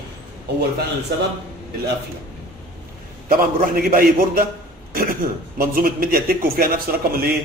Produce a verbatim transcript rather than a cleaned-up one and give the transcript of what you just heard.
هو فعلا سبب القفله. طبعا بنروح نجيب اي بورده منظومة ميديا تك وفيها نفس رقم الايه؟